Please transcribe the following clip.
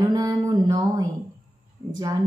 না এমন নয়, জানো।